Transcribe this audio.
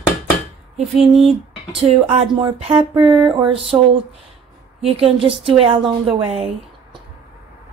If you need to add more pepper or salt, you can just do it along the way.